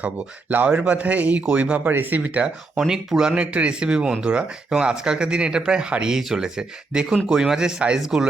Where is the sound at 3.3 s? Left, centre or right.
Right.